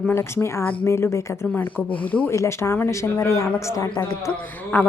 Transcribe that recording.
ವರಮಹಾಲಕ್ಷ್ಮಿ ಆದಮೇಲೂ ಬೇಕಾದರೂ ಮಾಡ್ಕೋಬಹುದು, ಇಲ್ಲ ಶ್ರಾವಣ ಶನಿವಾರ ಯಾವಾಗ ಸ್ಟಾರ್ಟ್ ಆಗುತ್ತೋ ಆವಾಗ.